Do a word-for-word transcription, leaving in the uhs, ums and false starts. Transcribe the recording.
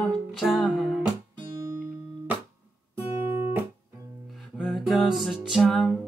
Time? Where does the time?